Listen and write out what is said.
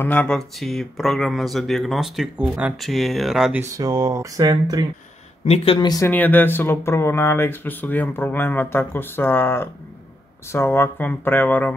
Nabavci programa za dijagnostiku, znači radi se o Xentri. Nikad mi se nije desilo prvo na AliExpressu da imam problema tako sa ovakvom prevarom.